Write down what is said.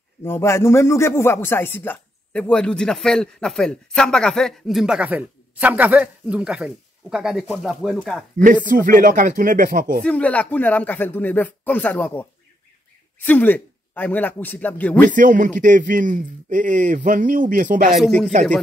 Non, ba, nou menm nou gen pouvwa pou sa isit la. Depi w wè nou di n ap fè l, n ap fè l. Sa m pa ka fè, m di m pa ka fè l. Sa m ka fè, m di m ka fè l. Ou ka gade kòd la pou wè nou ka. Men si w vle la, ou ka fè l tounen bèf ankò. Si m vle la, kounye a la m ka fè l tounen bèf kòmsadwa ankò. Si m vle. Ay mwen lakou isit la m gen wi. Men se yon moun ki te vin vann li oubyen se yon bagay li te, kisa li te.